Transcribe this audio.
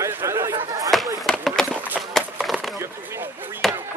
I like You have to win 3 in a row.